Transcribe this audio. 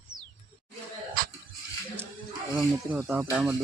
Hello મિત્રો, તો આપણે આમાં.